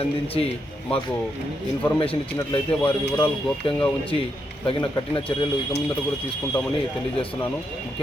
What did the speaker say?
అందించి మాకు ఇన్ఫర్మేషన్ ఇచ్చినట్లయితే వారి వివరాలు గోప్యంగా ఉంచి తగిన కఠిన చర్యలు ఇక ముందట కూడా తీసుకుంటామని తెలియజేస్తున్నాను.